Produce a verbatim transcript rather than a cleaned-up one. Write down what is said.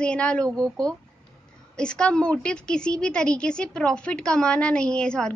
देना लोगों को। इसका मोटिव किसी भी तरीके से प्रॉफिट कमाना नहीं है इस।